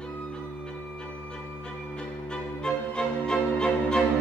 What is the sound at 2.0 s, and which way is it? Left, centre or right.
Music, centre.